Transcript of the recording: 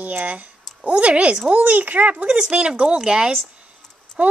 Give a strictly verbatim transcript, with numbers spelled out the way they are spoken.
Uh, oh, there is. Holy crap, look at this vein of gold, guys.